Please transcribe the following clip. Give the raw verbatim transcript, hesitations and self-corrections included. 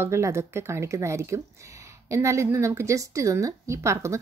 അതൊക്കെ കാണിക്കുന്നതായിരിക്കും. എന്നാൽ ഇന്ന് നമുക്ക് ജസ്റ്റ് ഇതൊന്ന് ഈ പാർക്കൊന്ന്.